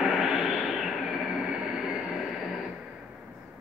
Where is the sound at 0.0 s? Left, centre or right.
Centre.